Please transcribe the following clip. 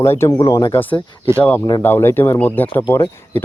আইটেমগুলো অনেক আছে, এটাও আপনার ডাউল আইটেমের মধ্যে একটা পড়ে।